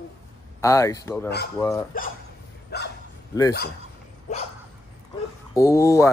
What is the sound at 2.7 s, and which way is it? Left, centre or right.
Bow-wow, left.